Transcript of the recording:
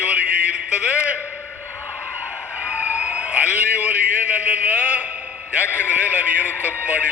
ಎಲ್ಲಿವರೆಗೆ ಇರ್ತದೆ ಅಲ್ಲಿವರೆಗೆ ನನ್ನನ್ನ, ಯಾಕಂದ್ರೆ ನಾನು ಏನು ತಪ್ಪು ಮಾಡಿಲ್ಲ.